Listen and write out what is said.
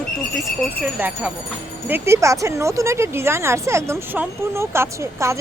Two piece কোর্সের দেখাবো। দেখতেই পাচ্ছেন নতুন একটা ডিজাইন আসছে, একদম সম্পূর্ণ কাছে।